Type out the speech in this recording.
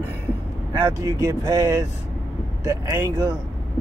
After you get past the anger.